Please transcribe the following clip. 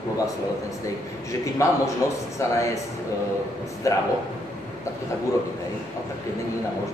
Klobásu, ale ten steak. Čiže keď mám možnosť sa najesť zdravo, tak to tak urobím, hej. Ale tak keď není iná možnosť.